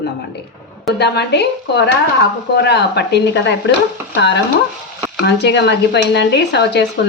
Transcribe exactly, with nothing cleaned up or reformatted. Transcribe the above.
చూద్దామండి. చూద్దామండి, కూర ఆకుకూర పట్టింది కదా. ఇప్పుడు కారము మంచిగా మగ్గిపోయిందండి. సర్వ్ చేసుకుందాం.